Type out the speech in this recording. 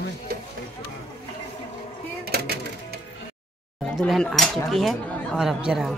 दुल्हन आ चुकी है और अब जरा।